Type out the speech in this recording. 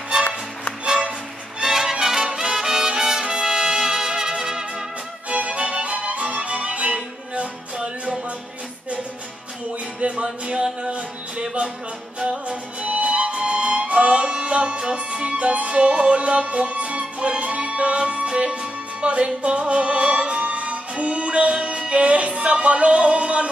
Una paloma triste, muy de mañana le va a cantar a la casita sola con sus puertitas de par en par. Juran que esa paloma.